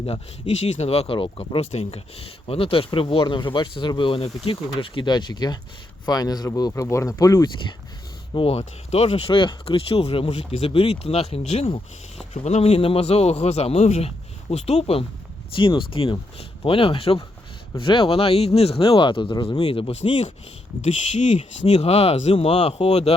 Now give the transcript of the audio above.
Да. І 6 на 2 коробка, простенька. Воно теж приборне, вже, бачите, зробили не такі кругляшки датчики, а файне зробили приборне, по-людськи. От. Тоже, що я кричу вже, мужики, заберіть ту нахрен джинму, щоб вона мені не мозолила глаза. Ми вже уступимо, ціну скинемо, поняв? Щоб вже вона і не згнила тут, розумієте, бо сніг, дощі, сніга, зима, холода.